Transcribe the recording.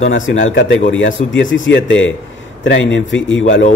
Nacional categoría sub-17. Trainenfi igualó